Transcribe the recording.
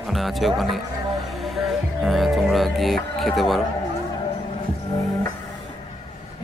ওখানে আছে, ওখানে তোমরা গিয়ে খেতে পারো।